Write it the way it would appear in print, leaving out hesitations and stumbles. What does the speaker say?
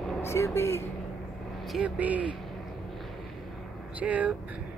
Soupy, Choopy, Choop.